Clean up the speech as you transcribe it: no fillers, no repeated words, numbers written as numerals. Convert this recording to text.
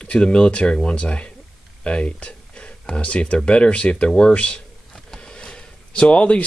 to the military ones I ate. See if they're better, see if they're worse. So all these